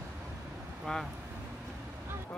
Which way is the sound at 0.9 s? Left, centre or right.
Centre.